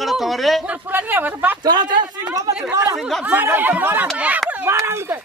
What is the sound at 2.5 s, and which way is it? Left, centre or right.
Speech, right.